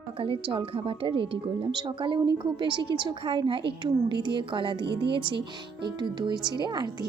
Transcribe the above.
সকালের জলখাবারটা রেডি করলাম। সকালে উনি খুব বেশি কিছু খায় না, একটু মুড়ি দিয়ে কলা দিয়ে দিয়েছি, একটু দই চিড়ে আর দিয়ে।